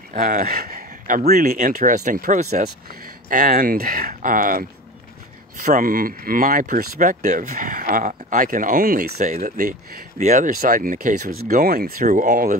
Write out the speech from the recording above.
A really interesting process, and from my perspective, I can only say that the other side in the case was going through all of